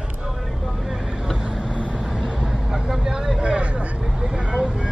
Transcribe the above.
I come down there.